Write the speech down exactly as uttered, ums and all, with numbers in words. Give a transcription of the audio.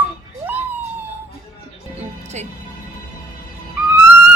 చెయ్యి.